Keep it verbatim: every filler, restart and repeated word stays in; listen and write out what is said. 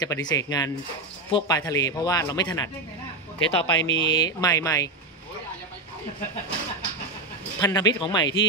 จะปฏิเสธงานพวกปลาทะเลเพราะว่าเราไม่ถนัด เดี๋ยวต่อไปมีใหม่ใหม่ พันธมิตรของใหม่ที่